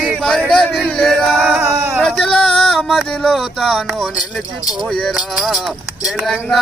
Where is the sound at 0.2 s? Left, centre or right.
Centre.